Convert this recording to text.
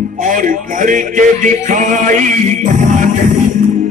और करके दिखाई बात।